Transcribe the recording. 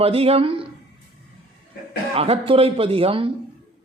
பதிகம் அகத்துறை பதிகம்.